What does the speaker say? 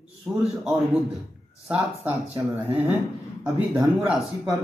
सूर्य और बुध साथ साथ चल रहे हैं। अभी धनु राशि पर।